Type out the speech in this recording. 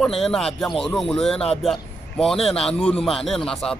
Na ị na-abịa, ma ọ na onwere onye na-abịa, ma ọ na ị na-anụ onu ma na ị nọ na South.